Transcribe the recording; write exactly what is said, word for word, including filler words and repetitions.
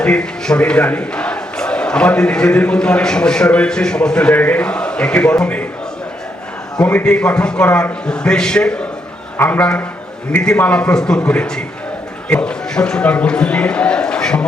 সবই জানি, আমাদের নিজেদের মধ্যে অনেক সমস্যা রয়েছে সমস্ত জায়গায়। একটি বড় কমিটি গঠন করার উদ্দেশ্যে আমরা নীতিমালা প্রস্তুত করেছি স্বচ্ছতার মধ্যে দিয়ে।